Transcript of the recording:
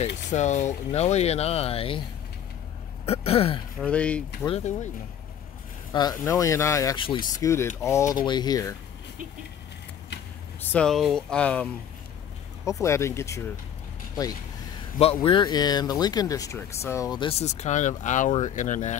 Okay, so Noe and I, what are they waiting on? Noe and I actually scooted all the way here. So, hopefully I didn't get your plate. But we're in the Lincoln District, so this is kind of our international.